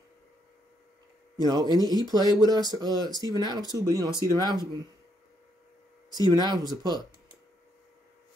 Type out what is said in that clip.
You know, and he played with us, Steven Adams too, but, you know, Steven Adams was a pup.